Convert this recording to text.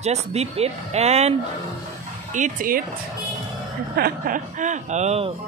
Just dip it and eat it. Oh.